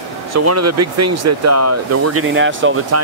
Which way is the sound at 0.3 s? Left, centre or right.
Right.